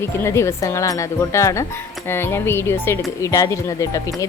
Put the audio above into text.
ഇരിക്കുന്ന ദിവസങ്ങളാണ്. അതുകൊണ്ടാണ് ഞാൻ വീഡിയോസ് ഇടാതിരുന്നത് കേട്ടോ. പിന്നെ.